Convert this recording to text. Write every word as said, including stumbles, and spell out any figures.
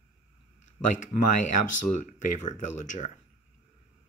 Like my absolute favorite villager.